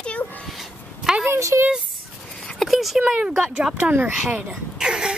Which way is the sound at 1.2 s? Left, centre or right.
Right.